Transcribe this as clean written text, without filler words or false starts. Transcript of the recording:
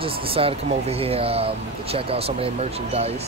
Just decided to come over here to check out some of their merchandise.